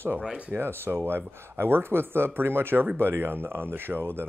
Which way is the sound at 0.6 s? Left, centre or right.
Right.